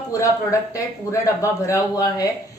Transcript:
पूरा प्रोडक्ट है, पूरा डब्बा भरा हुआ है।